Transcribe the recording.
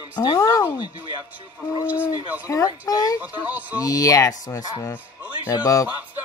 Oh. Not only do we have two ferocious females in the ring today, but they're also Yes, Whisper. They're both.